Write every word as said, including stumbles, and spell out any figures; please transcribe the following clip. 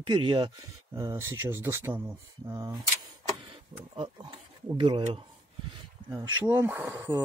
Теперь я сейчас достану, убираю шланг.